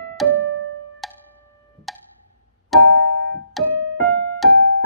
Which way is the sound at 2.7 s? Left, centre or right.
Centre.